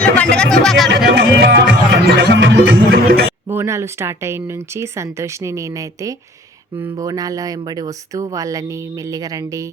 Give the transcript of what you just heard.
పండుగ శుభాకాంక్షలు. బోనాలు స్టార్ట్ అయిన నుంచి సంతోష్ని నేనైతే బోనాల ఎంబడి వస్తూ వాళ్ళని మెల్లిగా రండి.